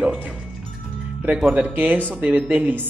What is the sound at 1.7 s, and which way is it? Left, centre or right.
A man's voice, right.